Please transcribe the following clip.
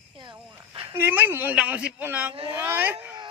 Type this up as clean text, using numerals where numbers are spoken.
Yawa. Hindi may mundang sipon ako ay.